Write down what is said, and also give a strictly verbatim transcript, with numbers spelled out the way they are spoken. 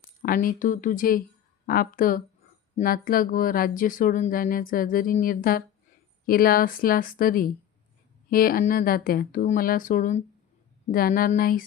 आणि तू तुझे आप्त, नातलग व राज्य सोडून जाण्याचा जरी निर्धार केला असलास तरी, हे अन्नदात्या, तू मला सोडून जाणार नाहीस.